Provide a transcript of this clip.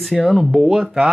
ano boa, tá?